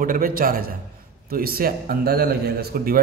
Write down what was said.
पे 4000। तो इससे अंदाज़ा लग जाएगा, इसको डिवाइड।